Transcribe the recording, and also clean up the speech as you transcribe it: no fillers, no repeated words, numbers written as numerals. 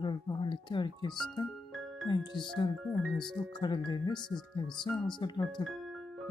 Ve Halit Ergenç'ten en güzel ve en özel karelerini sizler için hazırladık.